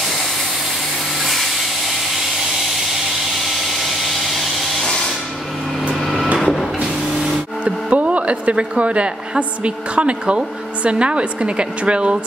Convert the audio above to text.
The bore of the recorder has to be conical, so now it's going to get drilled.